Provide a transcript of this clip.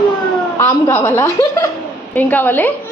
ఆమ్ కావాలా? ఏం కావాలి?